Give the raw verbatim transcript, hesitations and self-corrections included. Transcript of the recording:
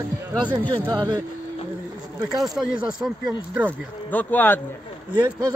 Razem wzięte, ale lekarstwa nie zastąpią zdrowia. Dokładnie. Jest, poza